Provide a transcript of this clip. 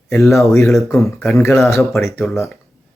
எல்லா உயிர்களுக்கும் கண்களாக படைத்துள்ளார்.